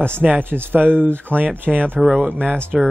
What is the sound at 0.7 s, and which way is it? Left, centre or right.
Speech, right.